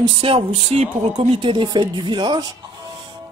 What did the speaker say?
Servent aussi pour le comité des fêtes du village.